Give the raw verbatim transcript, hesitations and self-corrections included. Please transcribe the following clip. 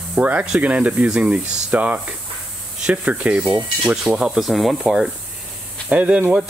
We're actually gonna end up using the stock shifter cable, which will help us in one part. And then what